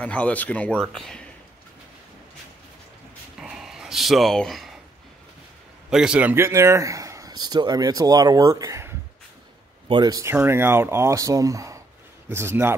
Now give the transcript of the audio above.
On how that's going to work. So, like I said, I'm getting there. Still, I mean, it's a lot of work, but it's turning out awesome. This is not